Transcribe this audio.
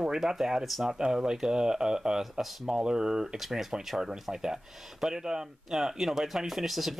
Worry about that. It's not like a smaller experience point chart or anything like that. But it, you know, by the time you finish this